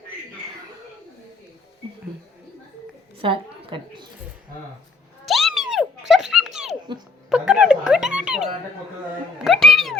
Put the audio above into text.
సరే, cut. Subscribe చేయండి. పక్కన.